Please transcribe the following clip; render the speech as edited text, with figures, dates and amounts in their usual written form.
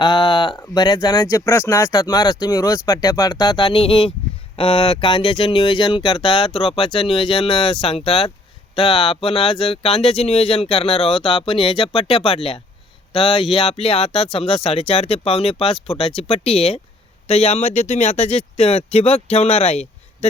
बऱ्याच जणांचे प्रश्न असतात, महाराज तुम्ही रोज पट्ट्या पाडतात आणि कांद्याचं नियोजन करतात, रोपाचं नियोजन सांगतात. तर आपण आज कांद्याचे नियोजन करणार आहोत. आपण ह्या ज्या पट्ट्या पाडल्या, तर ही आपली आता समजा 4.5 ते 4.75 फुटाची पट्टी आहे. तर यामध्ये तुम्ही आता जे ठिबक ठेवणार आहे तर.